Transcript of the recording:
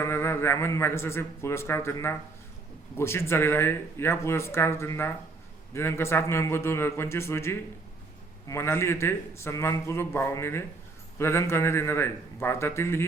जाणारा Ramon Magsaysay पुरस्कार त्यांना घोषित झालेला आहे. या पुरस्कार त्यांना दिनांक 7 नोव्हेंबर 2025 रोजी मनाली येथे सन्मानपूर्वक भावनेने प्रदान करण्यात येणार आहे. भारतातील ही.